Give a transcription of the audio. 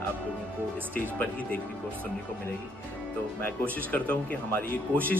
आप लोगों को स्टेज पर ही देखने को और सुनने को मिलेगी। तो मैं कोशिश करता हूँ कि हमारी ये कोशिश।